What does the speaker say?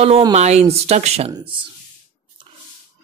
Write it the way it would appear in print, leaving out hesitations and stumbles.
Follow my instructions.